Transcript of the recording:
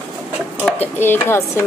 और एक हाथ से।